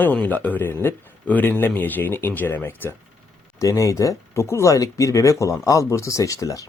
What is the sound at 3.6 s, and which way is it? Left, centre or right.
Speech, left.